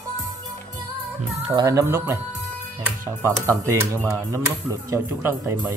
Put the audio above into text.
Các bạn thấy nấm nút này, sản phẩm tầm tiền nhưng mà nấm nút được treo chút rất tỉ mỉ.